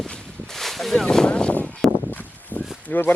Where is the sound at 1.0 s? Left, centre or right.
Centre.